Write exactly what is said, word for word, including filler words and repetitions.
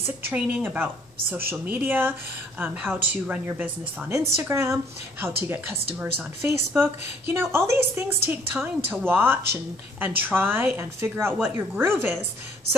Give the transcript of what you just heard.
Training about social media, um, how to run your business on Instagram, how to get customers on Facebook. You know, all these things take time to watch and, and try and figure out what your groove is. So